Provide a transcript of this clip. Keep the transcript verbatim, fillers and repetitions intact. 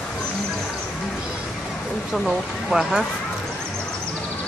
Und so Nachbar, ha?